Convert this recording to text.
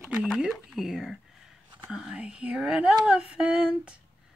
Do you hear? I hear an elephant.